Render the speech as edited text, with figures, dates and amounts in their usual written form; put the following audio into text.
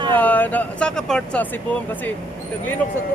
Sa ka part sa Cebu, ma'am, kasi naglinog sa.